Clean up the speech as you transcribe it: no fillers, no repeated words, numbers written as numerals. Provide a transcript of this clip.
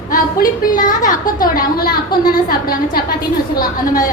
புளிப்பில்லாத அப்பத்தோட, அவங்களாம் அப்பம் தானே சாப்பிடுவாங்க, சப்பாத்தின்னு வச்சுக்கலாம். அந்த மாதிரி.